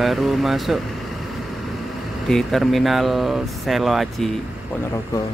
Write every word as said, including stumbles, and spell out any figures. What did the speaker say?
Baru masuk di Terminal Seloaji Ponorogo.